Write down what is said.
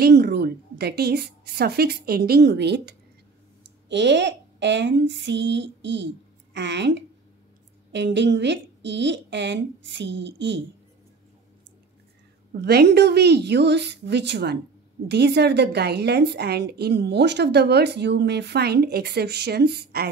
Rule, that is suffix ending with ANCE and ending with ENCE. When do we use which one? These are the guidelines, and in most of the words you may find exceptions as